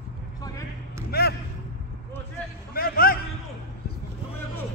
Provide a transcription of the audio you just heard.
Umer. Umer, back.